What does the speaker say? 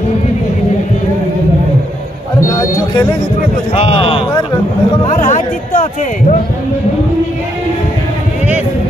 আরে ন্যায্য খেলে জিতবে তো। আর হার জিত তো আছে।